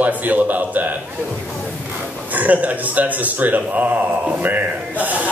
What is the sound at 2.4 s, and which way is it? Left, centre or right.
Speech, right.